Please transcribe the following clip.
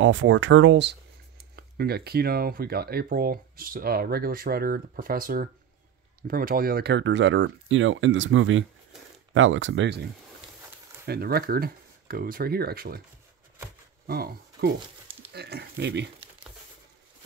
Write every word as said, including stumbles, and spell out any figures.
All four turtles. We got Keno, we got April, uh, regular Shredder, the Professor, and pretty much all the other characters that are, you know, in this movie. That looks amazing. And the record goes right here, actually. Oh, cool. Maybe.